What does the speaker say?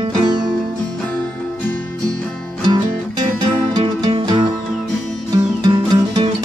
(no speech)